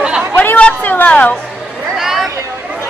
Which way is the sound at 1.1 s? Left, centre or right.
Left.